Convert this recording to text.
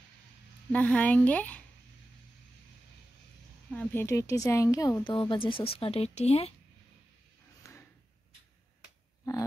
नहाएंगे, अभी ड्यूटी जाएंगे। वो 2 बजे से उसका ड्यूटी है।